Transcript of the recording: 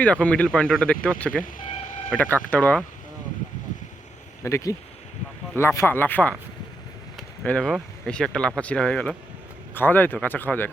দেখো middle point ওটা দেখতে পাচ্ছ কে? ওটা কাকতাড়ুয়া। এটা কি লাফা, লাফা। এই দেখো এসে একটা লাফা ছিঁড়া হয়ে গেল। খাওয়া যায় তো, কাঁচা খাওয়া যায়।